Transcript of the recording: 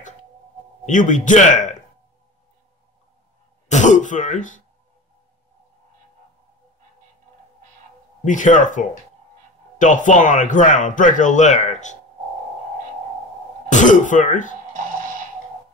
You be dead. Poop face. Be careful. Don't fall on the ground and break your legs. Poop face.